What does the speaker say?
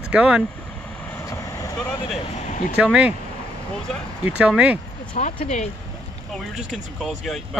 It's going. What's going on today? You tell me. What was that? You tell me. It's hot today. Oh, we were just getting some calls.